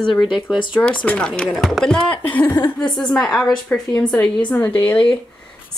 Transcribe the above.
This is a ridiculous drawer, so we're not even gonna open that. This is my average perfumes that I use on the daily.